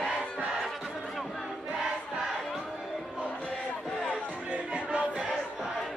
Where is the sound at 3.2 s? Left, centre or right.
Left.